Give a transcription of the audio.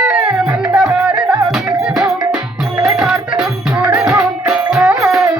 மந்தமாருதா வீசுதும், உன்னை பார்த்ததும் கூடுதும். ஓ.